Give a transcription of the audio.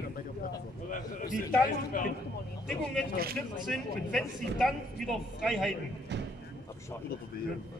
Die dann Bedingungen geknüpft sind und wenn sie dann wieder Freiheiten.